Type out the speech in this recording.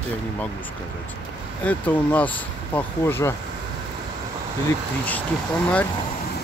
Я не могу сказать. Это у нас, похоже, электрический фонарь.